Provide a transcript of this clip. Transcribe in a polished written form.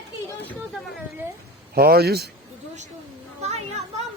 İdoş da o zaman öyle. Hayır. İdoş da oynuyor. Ben ya ben.